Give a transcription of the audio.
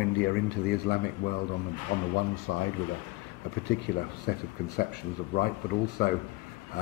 India into the Islamic world on the one side with a particular set of conceptions of right, but also